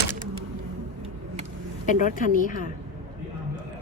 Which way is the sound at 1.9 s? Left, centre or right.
Left.